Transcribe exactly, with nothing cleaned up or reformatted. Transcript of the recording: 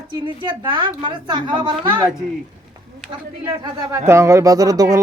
চিনির যে দাম, মানে চা খাওয়া ভালো না, তিলের খাজা। তা আমার বাজারের দোকান।